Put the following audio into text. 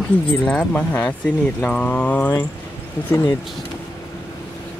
พี่ยีราฟมาหาซินิตหน่อยพี่ซินิต